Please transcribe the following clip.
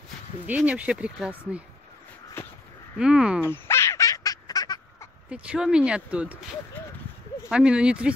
День вообще прекрасный. Ты чё меня тут? Амина, не тряси.